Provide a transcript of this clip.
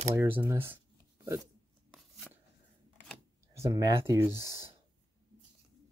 Players in this, but there's a Matthews.